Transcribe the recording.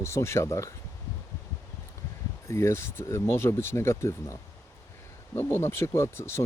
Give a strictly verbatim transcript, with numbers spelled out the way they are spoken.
Sąsiadach jest, może być negatywna. No bo na przykład.